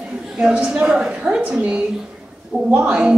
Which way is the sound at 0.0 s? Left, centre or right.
Centre.